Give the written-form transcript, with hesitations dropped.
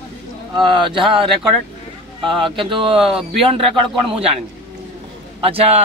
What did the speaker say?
ଯାହା ରେକର୍ଡେଡ଼, କିନ୍ତୁ beyond record କ'ଣ ମୁଁ ଜାଣିନି। ଆଚ୍ଛା।